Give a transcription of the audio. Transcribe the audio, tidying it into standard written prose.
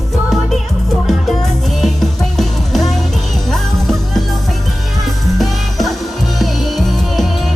กูเดียวกูเดินเองไม่มีใครดีเท่ามึงละลงไปเนี่ยแค่คนนี้